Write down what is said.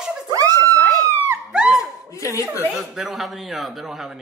Shrimp is delicious, right? You can't eat this. They don't have any.